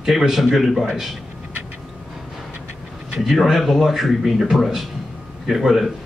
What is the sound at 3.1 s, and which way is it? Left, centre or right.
A man's voice, centre.